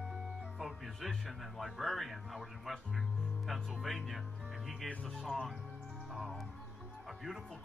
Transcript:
Folk musician and librarian out in western Pennsylvania, and he gave the song a beautiful